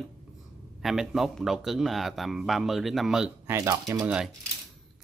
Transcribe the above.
2m1, độ cứng là tầm 30 đến 50, hai đọt nha mọi người.